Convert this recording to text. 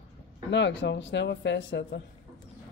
Nou, ik zal hem snel weer fêstsette.